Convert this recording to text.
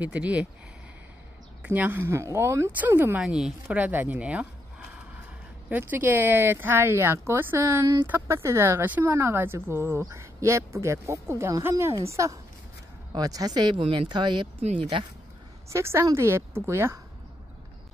들이 그냥 엄청도 많이 돌아다니네요. 이쪽에 달리아 꽃은 텃밭에다가 심어놔가지고 예쁘게 꽃 구경하면서 자세히 보면 더 예쁩니다. 색상도 예쁘고요.